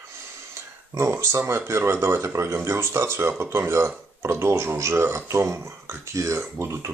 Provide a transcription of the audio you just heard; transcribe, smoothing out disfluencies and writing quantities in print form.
Ну, самое первое, давайте проведем дегустацию, а потом я продолжу уже о том, какие будут у